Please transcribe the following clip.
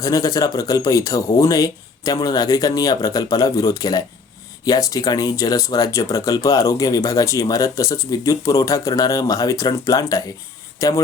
घनकचरा प्रकल्प इथं होऊ नये, त्यामुळे नागरिकांनी या प्रकल्पाला विरोध केलाय. याच ठिकाणी जलस्वराज्य प्रकल्प, आरोग्य विभागाची इमारत तसंच विद्युत पुरवठा करणारं महावितरण प्लांट आहे. त्यामुळे.